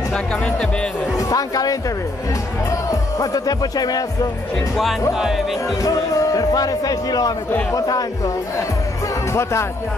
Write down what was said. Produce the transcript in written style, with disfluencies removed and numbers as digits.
Stancamente bene. Stancamente bene. Quanto tempo ci hai messo? 50 e 22. Per fare 6 km, un po' tanto. Un po' tanto.